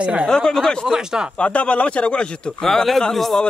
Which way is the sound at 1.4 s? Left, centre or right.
Left.